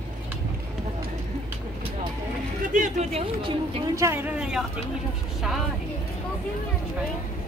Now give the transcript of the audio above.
Cái tia tôi tiếng chỉ muốn chạy ra này.